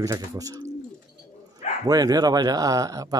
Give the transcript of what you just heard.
Mira qué cosa. Bueno, y ahora va.